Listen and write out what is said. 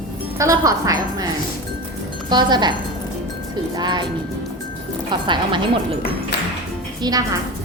ถ้าเราถอดสายออกมา ก็จะแบบถือได้นี่ ถอดสายออกมาให้หมดเลย นี่นะคะ